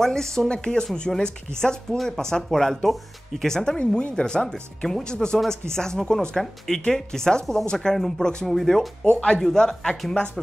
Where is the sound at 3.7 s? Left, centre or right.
Left.